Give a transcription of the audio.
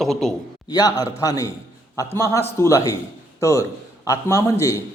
होतो. या अर्थाने आत्मा हा स्थूल आहे. तर आत्मा म्हणजे.